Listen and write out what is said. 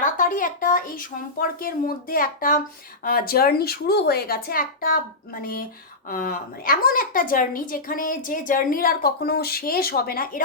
তাড়াতাড়ি একটা এই সম্পর্কের মধ্যে একটা জার্নি শুরু হয়ে গেছে, একটা মানে এমন একটা জার্নি যেখানে যে জার্নির আর কখনো শেষ হবে না।